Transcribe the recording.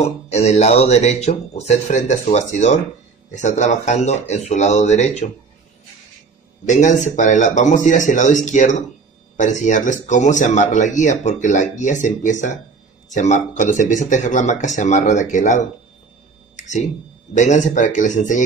En el lado derecho, usted frente a su bastidor está trabajando en su lado derecho. Vénganse para el lado, vamos a ir hacia el lado izquierdo para enseñarles cómo se amarra la guía, porque la guía se empieza, cuando se empieza a tejer la hamaca se amarra de aquel lado, ¿sí? Vénganse para que les enseñe.